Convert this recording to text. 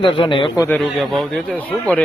1571 રૂપિયા ભાવ થયો છે. સુપર.